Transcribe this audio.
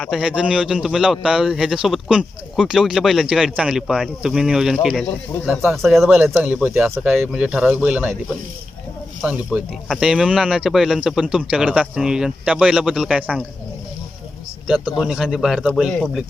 आता ह्याचं नियोजन तुम्ही लावता, ह्याच्यासोबत कुठल्या कुठल्या बैलांची गाडी चांगली पळाली तुम्ही नियोजन केलेलं आहे? नाही, सगळ्याच बैलाची चांगली पळते, असं काय म्हणजे ठराविक बैल नाही ती, पण चांगली पळते. आता MM नानाच्या बैलांचं पण तुमच्याकडेच असतं नियोजन, त्या बैलाबद्दल काय सांगा? ते आता दोन्ही खांदी बाहेरचा बैल पब्लिक.